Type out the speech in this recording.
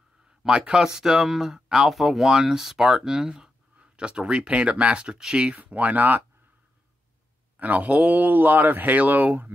My custom Alpha 1 Spartan, just a repaint of Master Chief, why not? And a whole lot of Halo.